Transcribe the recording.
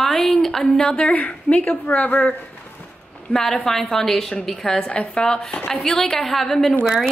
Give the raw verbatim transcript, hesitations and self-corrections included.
Buying another Makeup Forever mattifying foundation because I felt, I feel like I haven't been wearing